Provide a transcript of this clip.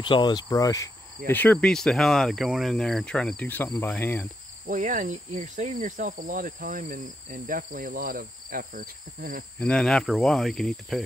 All this brush. Yeah. It sure beats the hell out of going in there and trying to do something by hand. Well, yeah, and you're saving yourself a lot of time and definitely a lot of effort. And then after a while, you can eat the pig.